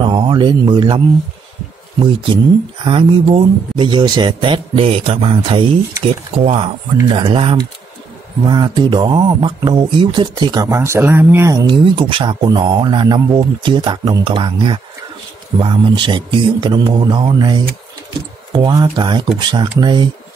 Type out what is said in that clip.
Nó lên 15, 19, 20V. Bây giờ sẽ test để các bạn thấy kết quả mình đã làm. Và từ đó bắt đầu yêu thích thì các bạn sẽ làm nha. Nguyên cục sạc của nó là 5V chưa tác động các bạn nha. Và mình sẽ chuyển cái đồng hồ đo này qua cái cục sạc này.